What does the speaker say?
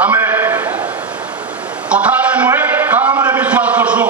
ଆମେ କଥାରେ ନୁହେଁ, କାମରେ ବିଶ୍ୱାସ କରସୁଁ।